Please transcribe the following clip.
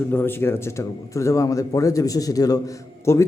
সুন্দরভাবে শিখে রাখার চেষ্টা করবো। চলে যাবো আমাদের পরের যে বিষয়, সেটি হলো কবিতা।